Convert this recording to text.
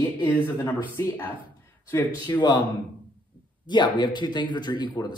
Is of the number CF. So we have two, we have two things which are equal to the